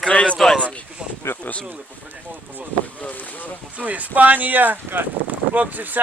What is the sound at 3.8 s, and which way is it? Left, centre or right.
Speech, right.